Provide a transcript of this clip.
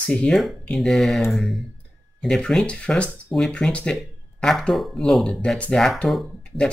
See here in the print, first we print the actor loaded. That's the actor that